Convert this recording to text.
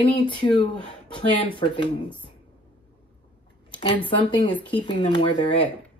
They need to plan for things. And something is keeping them where they're at.